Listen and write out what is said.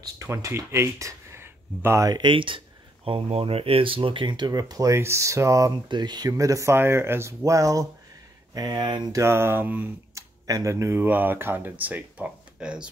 It's 28 by 8. Homeowner is looking to replace the humidifier as well, and a new condensate pump as